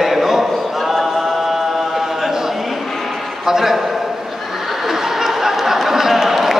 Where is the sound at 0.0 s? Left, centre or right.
Centre.